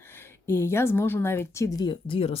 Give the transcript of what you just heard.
І я зможу навіть ті дві.